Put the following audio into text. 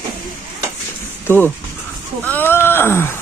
Tuh.